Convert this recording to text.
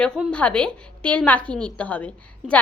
এরকমভাবে তেল মাখিয়ে নিতে হবে।